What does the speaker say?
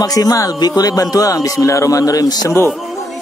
Maksimal, bi kulai bantuan. Bismillahirrahmanirrahim. Sembuh.